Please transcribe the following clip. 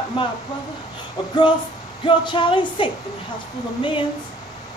My brother, a girl child ain't safe in a house full of men.